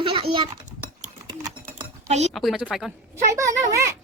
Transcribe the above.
ให้ละเอียด เอาปืนมาจุดไฟก่อน ใช้ปืนนั่นแหละแม่